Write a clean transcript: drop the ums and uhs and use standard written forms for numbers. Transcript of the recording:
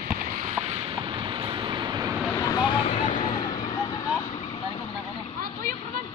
Ah, tuyok naman.